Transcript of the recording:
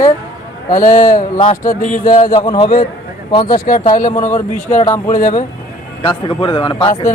তাহলে লাস্টের দিকে যখন হবে 50 ক্যারেট থাকলে মনে করো 20 ক্যারেট আম পড়ে যাবে। গাছ থেকে পড়ে যাবে, মানে গাছ থেকে।